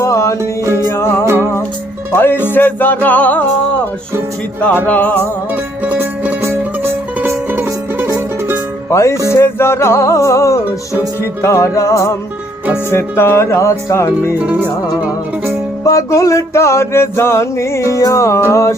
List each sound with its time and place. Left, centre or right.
0.0 s music: left
4.9 s music: left
5.8 s music: centre
8.9 s music: left
12.9 s music: left
14.4 s music: centre
15.8 s music: left